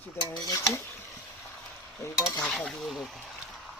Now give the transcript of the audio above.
দেওয়া হয়ে গেছে, এইবার ঢাকা দিয়ে দেবো।